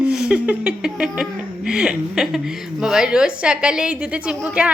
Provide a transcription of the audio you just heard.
বাবা রোজ সকালে এই দুটো চিম্পুকে।